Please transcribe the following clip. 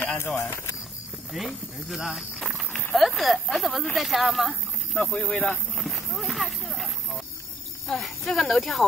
安装完。哎，儿子呢？儿子不是在家吗？那灰灰呢？灰灰下去了。哎，这个楼梯好。